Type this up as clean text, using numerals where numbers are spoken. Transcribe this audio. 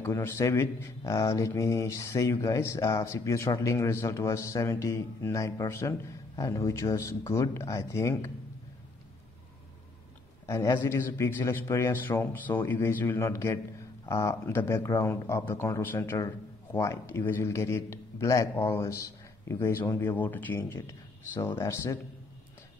Could not save it. Let me say you guys, CPU throttling result was 79%, and which was good, I think. And as it is a Pixel Experience ROM, so you guys will not get the background of the control center white. You guys will get it black always. You guys won't be able to change it. So that's it.